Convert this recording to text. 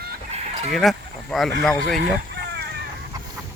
Sige na, papaalam na ako sa inyo.